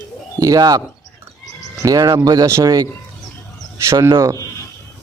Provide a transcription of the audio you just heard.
Iraq 99.0।